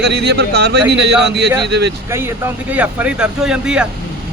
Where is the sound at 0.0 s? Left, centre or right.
Right.